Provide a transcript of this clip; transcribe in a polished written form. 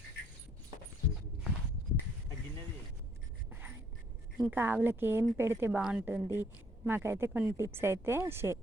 ఇంకా ఆవులకి ఏం పెడితే బాగుంటుంది, మాకైతే కొన్ని టిప్స్ అయితే.